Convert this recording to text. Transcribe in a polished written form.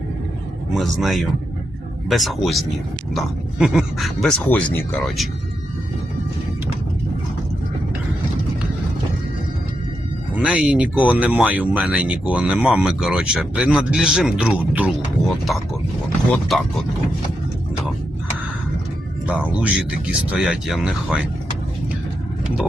Ми з нею безхозні. Да. Безхозні, коротше. У неї нікого немає, у мене нікого нема. Ми, коротше, принадлежим друг другу. Отак от. От так от. Да. Да, лужі такі стоять, я нехай.